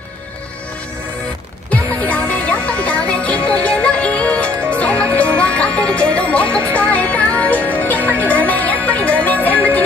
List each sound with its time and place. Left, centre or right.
1.7 s music: left